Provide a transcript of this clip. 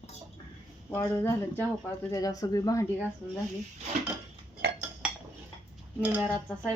वाढू झालं, चहा पाहतो, त्याच्यावर सगळी भांडी घासून झाली. निम्या रातचा.